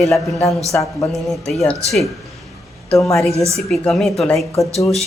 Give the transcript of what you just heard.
ભીંડાનું શાક બનીને તૈયાર છે. તો મારી રેસીપી ગમે તો લાઈક કરજો.